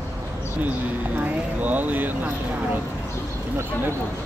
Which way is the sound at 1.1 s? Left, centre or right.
Right.